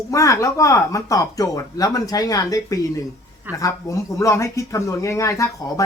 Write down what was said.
มากแล้วก็มันตอบโจทย์แล้วมันใช้งานได้ปีหนึ่งนะครับผมลองให้คิดคำนวณง่ายๆ ถ้าขอใบ